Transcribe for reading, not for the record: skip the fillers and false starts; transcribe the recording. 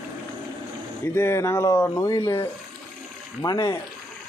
ಇದು ನಂಗಲ ನೊಯ್ಲು ಮನೆ.